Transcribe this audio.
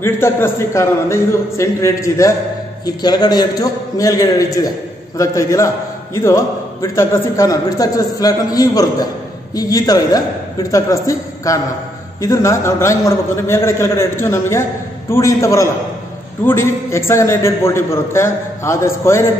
Width across the corner ಅಂದರೆ ಇದು centre edge ಇದೆ, ಈ ಕೆಳಗಡೆ ಎಡ್ಜು ಮೇಲ್ಗಡೆ ಎಡ್ಜ್ ಇದೆ, ಗೊತ್ತಾಗ್ತಾ ಇದೆಯಲ್ಲ? ಇದು width across the corner. Width across flat ಅಂದ್ರೆ ಈಗ ಬರುತ್ತೆ, ಈಗ ಈ ಥರ ಇದೆ width across the corner. ಇದನ್ನ ನಾವು ಡ್ರಾಯಿಂಗ್ ಮಾಡಬೇಕು ಅಂದರೆ ಮೇಲ್ಗಡೆ ಕೆಳಗಡೆ ಎಡ್ಜು ನಮಗೆ 2D ಅಂತ ಬರೋಲ್ಲ, 2D hexagon headed ಬೋಲ್ಟಿಗೆ ಬರುತ್ತೆ. ಆದರೆ ಸ್ಕ್ವೇರ್.